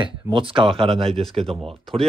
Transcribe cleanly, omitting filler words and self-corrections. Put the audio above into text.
持つかわからないですけども、とりあ